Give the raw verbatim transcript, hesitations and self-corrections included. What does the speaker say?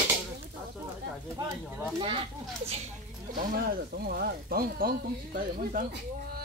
Tống á, tống hả? Tống, tống, tống, tay mình tống.